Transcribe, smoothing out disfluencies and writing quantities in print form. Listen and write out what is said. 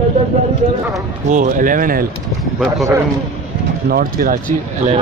वो 11L North Karachi 11।